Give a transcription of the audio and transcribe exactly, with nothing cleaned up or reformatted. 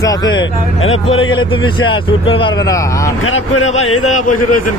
আছে, এনে পড়ে গেলে তুমি শেষ, উঠতে পারবে না। খারাপ করে ভাই এই জায়গা বসে রয়েছেন।